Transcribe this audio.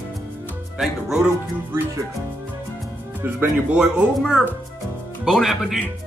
Thank the Roto Q360. This has been your boy, Old Murph. Bon appetit.